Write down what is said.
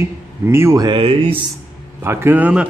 1.000 réis, bacana.